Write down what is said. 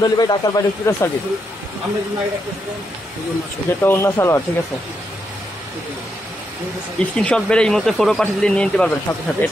Delivery, ঢাকার বাইরে courier service. যেটা অন্য সালোয়ার, ঠিক আছে। স্ক্রিনশট বেড়ে এই মুহূর্তে ফটো পাঠিয়ে দিলে নিয়ে নিতে পারবেন সাথে সাথে।